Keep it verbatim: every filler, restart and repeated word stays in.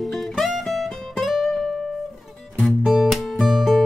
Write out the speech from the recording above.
(no speech)